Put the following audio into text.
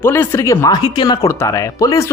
ಪೊಲೀಸರಿಗೆ ಮಾಹಿತಿಯನ್ನ ಕೊಡ್ತಾರೆ. ಪೊಲೀಸರು.